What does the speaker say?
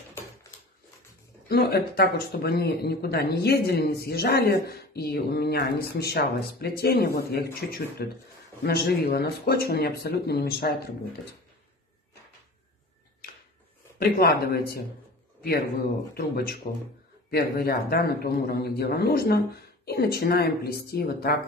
Ну, это так вот, чтобы они никуда не ездили, не съезжали, и у меня не смещалось плетение. Вот я их чуть-чуть тут наживила на скотч, он мне абсолютно не мешает работать. Прикладывайте первую трубочку, первый ряд, да, на том уровне, где вам нужно, и начинаем плести вот так.